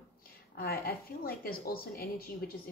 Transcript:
I feel like there's also an energy which is